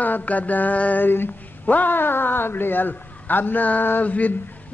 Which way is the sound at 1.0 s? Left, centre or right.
Left.